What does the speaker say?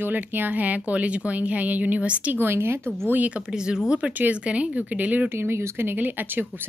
जो लड़कियां हैं, कॉलेज गोइंग हैं या यूनिवर्सिटी गोइंग हैं, तो वो ये कपड़े ज़रूर परचेज़ करें, क्योंकि डेली रूटीन में यूज़ करने के लिए अच्छे खूबसूरत।